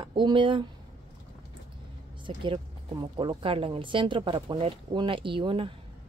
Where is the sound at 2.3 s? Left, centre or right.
Right.